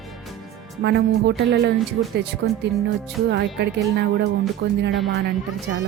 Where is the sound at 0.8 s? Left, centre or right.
Right.